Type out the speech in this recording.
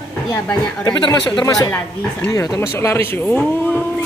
Ya, banyak orang. Tapi termasuk lagi. Iya, termasuk laris. Oh.